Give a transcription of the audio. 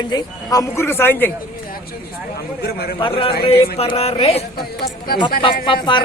ఆ ముగ్గురికి సాయం చేయి. పర్రే పర్రే.